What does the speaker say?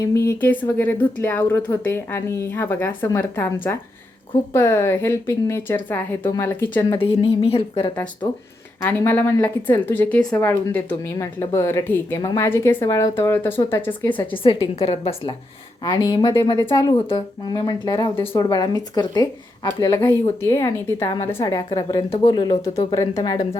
मी केस वगैरे धुतले, आवरत होते आणि हा बघा समर्थ आमचा खूप हेल्पिंग नेचरचा आहे. तो मला किचनमध्येही नेहमी हेल्प करत असतो. आणि मला म्हणला की चल, तुझे केस वाळवून देतो मी. म्हटलं बरं ठीक आहे. मग माझे केस वाळवता वाळवता स्वतःच्याच केसाची सेटिंग करत बसला आणि मध्ये मध्ये चालू होतं. मग मी म्हटलं राहू दे, सोड बाळा, मीच करते, आपल्याला घाई होती आहे. आणि तिथं आम्हाला 11:30पर्यंत बोलवलं होतं, तोपर्यंत मॅडमचा.